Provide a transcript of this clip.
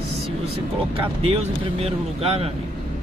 Se você colocar Deus em primeiro lugar, meu amigo,